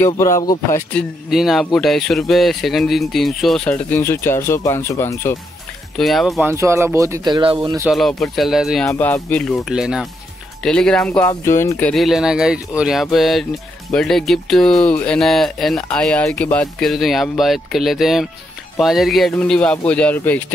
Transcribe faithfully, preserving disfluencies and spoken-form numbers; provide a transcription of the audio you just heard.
के ऊपर आपको फर्स्ट दिन आपको ढाई सौ रुपये, सेकंड दिन तीन सौ, साढ़े तीन सौ, चार सौ, पाँच सौ, पाँच सौ। तो यहाँ पर पाँच सौ वाला बहुत ही तगड़ा बोनस वाला ऑफर चल रहा है, तो यहाँ पर आप भी लूट लेना। टेलीग्राम को आप ज्वाइन कर ही लेना गाइज। और यहाँ पे birthday gift N N I R की बात करें तो यहाँ पे बात कर लेते हैं। पाँच हज़ार की एडमिट आपको हज़ार रुपये एक्स्ट्रा।